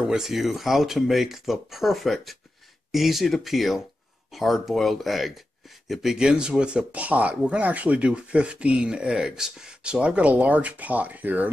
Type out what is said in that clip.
With you how to make the perfect, easy to peel, hard-boiled egg. It begins with a pot. We're going to actually do 15 eggs. So I've got a large pot here.